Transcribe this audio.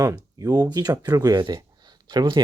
여기 좌표를 구해야 돼. 잘 보세요.